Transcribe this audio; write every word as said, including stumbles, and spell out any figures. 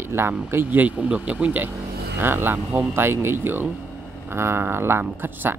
Làm cái gì cũng được nha quý anh chị. À, làm homestay nghỉ dưỡng, à, làm khách sạn.